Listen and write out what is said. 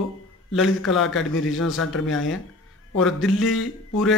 ललित कला academy regional centre में आए हैं और दिल्ली पूरे।